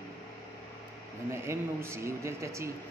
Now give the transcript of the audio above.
وهنا M و C و delta T.